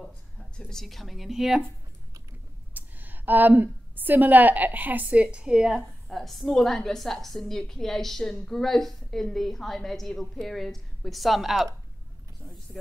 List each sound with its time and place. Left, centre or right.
0.6 s a woman's voice: centre
2.7 s a woman's voice: right
5.8 s a woman's voice: centre